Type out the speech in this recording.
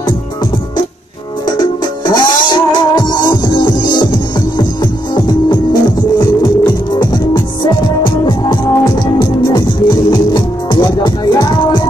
2 jam lagi.